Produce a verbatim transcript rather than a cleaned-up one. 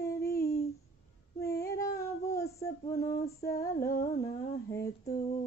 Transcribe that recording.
मेरा वो सपनों सलोना है तू।